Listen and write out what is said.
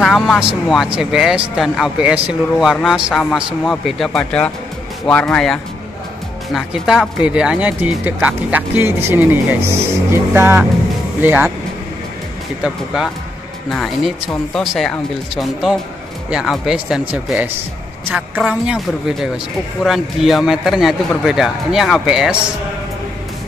Sama semua CBS dan ABS, seluruh warna sama semua, beda pada warna ya. Nah, kita bedaannya di kaki-kaki di sini nih guys. Kita lihat, kita buka. Nah, ini contoh, saya ambil contoh yang ABS dan CBS. Cakramnya berbeda guys, ukuran diameternya itu berbeda. Ini yang ABS.